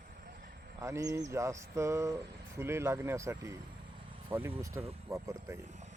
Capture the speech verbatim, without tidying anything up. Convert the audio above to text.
आणि जास्त फुले लागण्यासाठी फॉलीबुस्टर वापरता येईल.